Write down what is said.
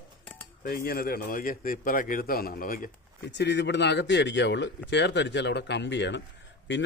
ഇങ്ങനെ ഇത് കണ്ടോ നോക്കിയേ, ഇത് ഇപ്പറ കിഴുത്ത വന്നാണ്ടോ നോക്കിയേ. ഇച്ചിരി ഇത് ഇവിടുന്ന് അകത്തി അടിക്കാവുള്ളൂ, ചേർത്തടിച്ചാൽ അവിടെ കമ്പിയാണ്. പിന്നെ.